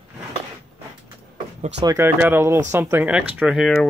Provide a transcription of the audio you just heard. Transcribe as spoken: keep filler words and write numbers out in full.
Looks like I got a little something extra here.